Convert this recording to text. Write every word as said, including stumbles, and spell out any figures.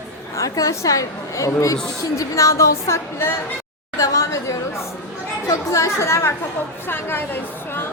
Arkadaşlar, en Alıyoruz. büyük ikinci binada olsak bile devam ediyoruz. Çok güzel şeyler var. Top of Shanghai'dayız şu an.